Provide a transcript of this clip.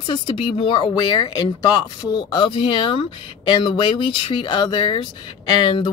Us to be more aware and thoughtful of him and the way we treat others and the